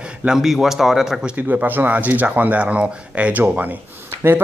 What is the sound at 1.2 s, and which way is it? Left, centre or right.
Speech, right.